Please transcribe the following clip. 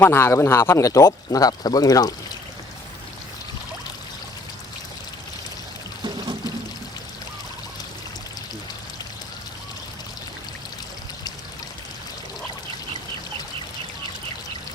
1,500ก็เป็น5,000ก็จบนะครับถ้าเบิ่งพี่น้อง